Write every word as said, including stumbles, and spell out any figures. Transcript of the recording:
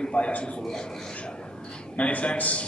Pályás útforgalomban. Many thanks.